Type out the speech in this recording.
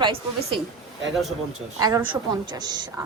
Price পড়বে same 1150। 1150।